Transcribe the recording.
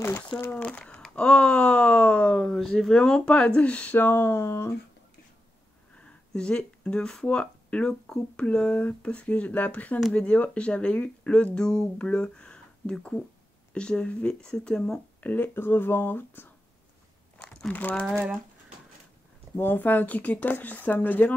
Ça. Oh, j'ai vraiment pas de chance. J'ai deux fois le couple parce que la prochaine vidéo, j'avais eu le double. Du coup, je vais certainement les revendre. Voilà. Bon, enfin, tic et tac, ça me le dérange.